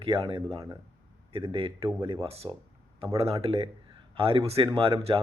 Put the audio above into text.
എന്നതാണ് ഇതിന്റെ ഏറ്റവും വലിയ വാസ്തവം. നമ്മുടെ നാട്ടിലെ ഹാരിഫ് ഹുസൈൻമാരും.